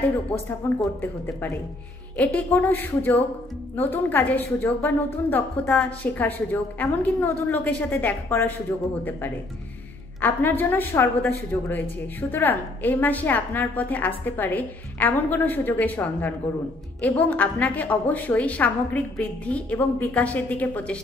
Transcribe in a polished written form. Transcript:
উপস্থাপন করতে হতে পারে। এটি কোনো সুযোগ, নতুন কাজের সুযোগ বা নতুন দক্ষতা শেখার সুযোগ, এমনকি নতুন লোকের সাথে দেখা করার সুযোগও হতে পারে। আপনার জন্য সর্বদা সুযোগ রয়েছে। সুতরাং এই মাসে আপনার পথে আসতে পারে এমন কোনো সুযোগের সন্ধান করুন এবং আপনাকে অবশ্যই সামগ্রিক বৃদ্ধি এবং বিকাশের দিকে প্রচেষ্টা।